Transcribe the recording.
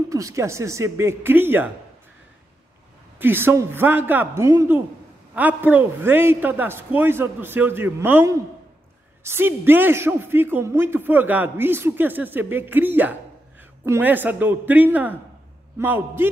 Que a CCB cria, que são vagabundos, aproveita das coisas dos seus irmãos, se deixam, ficam muito forgados. Isso que a CCB cria, com essa doutrina maldita.